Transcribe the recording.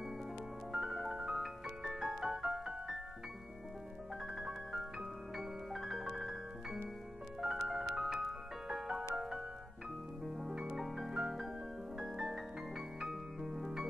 (no speech)